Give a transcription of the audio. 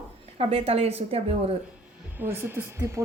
அப்படியே தலையை சுற்றி அப்படியே ஒரு ஒரு சுற்றி சுற்றி.